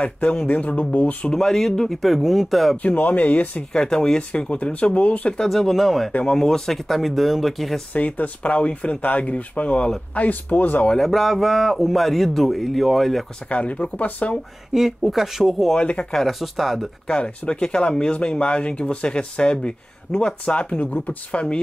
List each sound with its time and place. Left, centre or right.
0.0 s speech: left
1.3 s speech: centre
2.8 s speech: left
3.7 s speech: centre
5.4 s speech: centre
7.9 s speech: left
11.0 s speech: centre
13.5 s speech: left
14.7 s speech: centre
15.7 s speech: centre
16.1 s speech: centre
17.1 s speech: centre